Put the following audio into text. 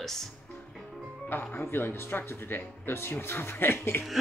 Oh, I'm feeling destructive today. Those humans will pay.